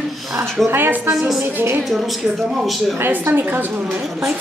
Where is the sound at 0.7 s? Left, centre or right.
Right.